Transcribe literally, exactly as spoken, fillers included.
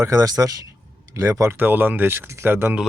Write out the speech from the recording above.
Arkadaşlar, L Park'ta olan değişikliklerden dolayı.